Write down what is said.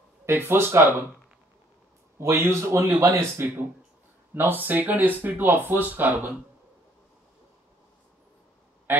Take first carbon, we used only one sp2. Now second sp2 of first carbon.